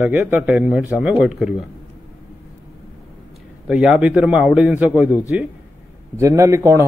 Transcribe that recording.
ଲାଗେ, ତ 10 ମିନିଟ୍ସ ଆମେ ୱେଟ୍ କରିବା। ତ ୟା ଭିତରେ ମୁଁ ଆଉ ଗୋଟେ ଜିନିଷ କହିଦେଉଛି। ଜେନେରାଲି କ'ଣ?